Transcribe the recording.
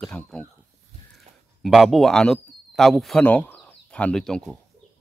Kwthang tongkhu. Babu ano tabuk phano phanrwi tongkhu.